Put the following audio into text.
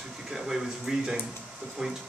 We could get away with reading the point.